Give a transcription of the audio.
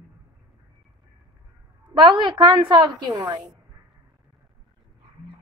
बाबू, ये खान साहब क्यों आए?